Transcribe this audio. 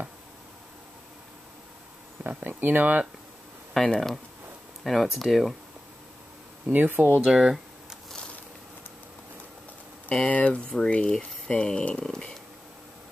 Nothing. You know what? I know. I know what to do. New folder. Everything.